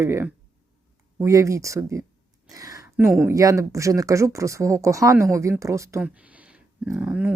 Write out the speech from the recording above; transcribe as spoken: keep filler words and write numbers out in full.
Уявіть собі. Ну, я вже не кажу про свого коханого, він просто, ну,